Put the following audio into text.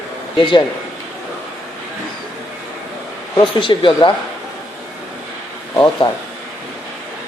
Jedziemy. Prostuj się w biodrach. O tak.